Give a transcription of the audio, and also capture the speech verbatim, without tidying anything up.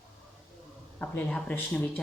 आपल्याला हा प्रश्न विचार.